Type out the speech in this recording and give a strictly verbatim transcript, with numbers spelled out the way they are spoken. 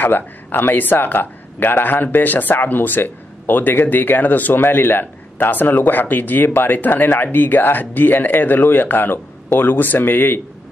Ama Isaaqa, gaar ahaan beesha Sacad Muuse oo dega deegaanada Somaliland, taasna lagu xaqiijiyey baaritaan dhinaca dhiigga ah, D N A da loo yaqaano, oo lagu sameeyey.